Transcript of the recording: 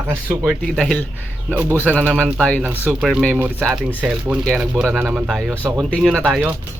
Super T, dahil naubusan na naman tayo ng super memory sa ating cellphone, kaya nagbura na naman tayo. So continue na tayo.